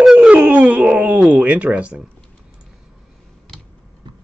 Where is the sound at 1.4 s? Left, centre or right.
Centre.